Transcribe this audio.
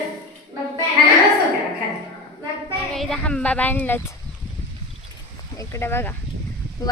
खाली बसव त्याला खाली. बघा, इथं हंबा बांधलंच. इकडे बघा.